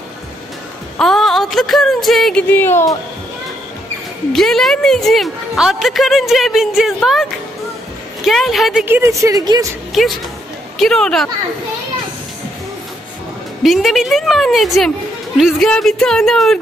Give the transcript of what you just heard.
Aa, atlı karıncaya gidiyor. Gel anneciğim. Atlı karıncaya bineceğiz bak. Gel hadi gir içeri gir. Gir. Gir oradan. Bindebildin mi anneciğim? Rüzgar bir tane.